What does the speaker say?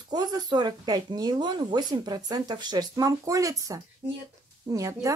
Вискоза, 45 нейлон, 8% шерсть. Мам, колется? Нет. Нет, да?